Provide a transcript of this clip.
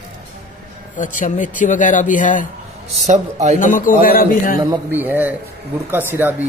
अच्छा, मेथी वगैरह भी है, सब आइटम, नमक वगैरह भी है, नमक भी है, गुड़ का सिरा भी।